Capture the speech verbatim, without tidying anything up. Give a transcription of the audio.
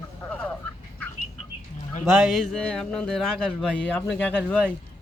ভাই, এই যে আপনাদের আকাশ ভাই, আপনি কি আকাশ ভাই?